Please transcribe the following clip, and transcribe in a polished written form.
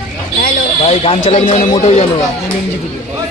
Hello. ভাই, গান চালাবি না মানে মোটেও জানো না।